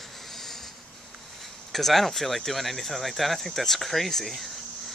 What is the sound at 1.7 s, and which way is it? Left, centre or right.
Speech, centre.